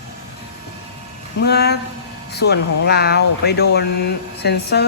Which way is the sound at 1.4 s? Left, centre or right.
Left.